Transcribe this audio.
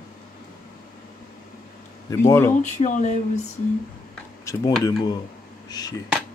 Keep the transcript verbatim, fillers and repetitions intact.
C'est bon alors. Union, tu enlèves aussi. C'est bon, deux mots. Chier.